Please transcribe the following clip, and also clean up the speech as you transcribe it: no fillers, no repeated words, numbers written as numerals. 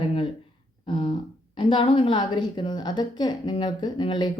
എന്താണോ നിങ്ങൾ ആഗ്രഹിക്കുന്നത് അതൊക്കെ നിങ്ങൾക്ക് നിങ്ങളിലേക്ക്.